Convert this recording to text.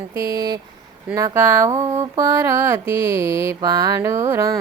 नका होऊ परती पांडुरंग.